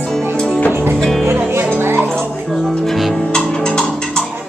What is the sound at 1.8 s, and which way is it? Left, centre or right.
Music, right.